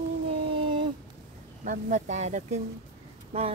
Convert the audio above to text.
いね。ママ太郎くん。